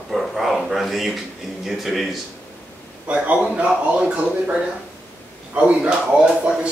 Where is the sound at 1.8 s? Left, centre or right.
Centre.